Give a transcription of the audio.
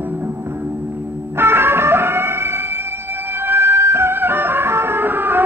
(no speech)